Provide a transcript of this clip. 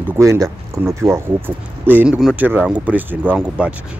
Ndikuenda kunopiwa hupfu. Ndikunoteerera hangu purezidendi wangu, but.